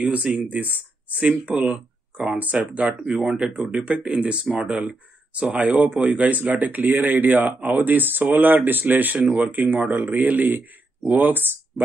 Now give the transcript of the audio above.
Using this simple concept that we wanted to depict in this model. So I hope you guys got a clear idea how this solar distillation working model really works.